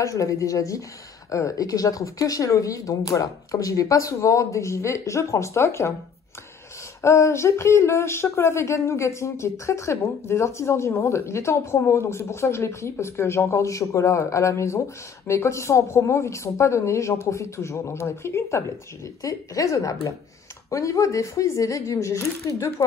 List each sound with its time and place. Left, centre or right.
0.0 s speech: left
7.0 s speech: left